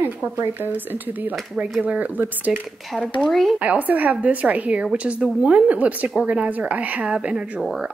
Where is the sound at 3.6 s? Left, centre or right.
Right.